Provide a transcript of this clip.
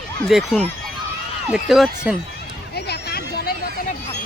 দেখুন, দেখতে পাচ্ছেন?